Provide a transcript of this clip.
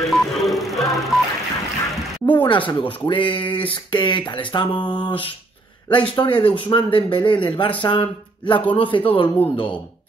Muy buenas amigos culés, ¿qué tal estamos? La historia de Ousmane Dembélé en el Barça la conoce todo el mundo.